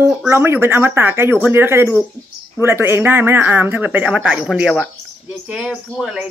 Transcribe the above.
เราไม่อยู่เป็นอมตะแกอยู่คนเดียวแล้วแกจะดูแลตัวเองได้ไหมนะอามถ้าเกิดเป็นอมตะอยู่คนเดียวอะ เดี๋ยวเจ๊พูดอะไร